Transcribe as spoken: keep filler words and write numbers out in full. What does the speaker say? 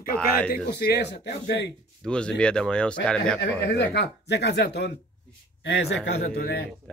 Porque o cara tem consciência, até o velho. Duas e meia da manhã, os caras me acordam. É, é, Zé Carlos, Zé Carlos Antônio. É, Zé Carlos Antônio, é.